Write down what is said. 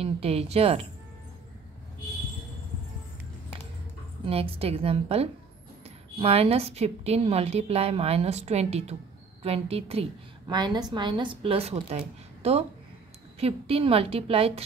Integer. Next example, -15 multiply -22 23, minus minus plus होता है, तो 15 मल्टीप्लाई।